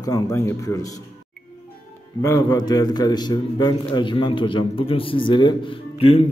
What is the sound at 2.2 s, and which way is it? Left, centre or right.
A man's voice, centre.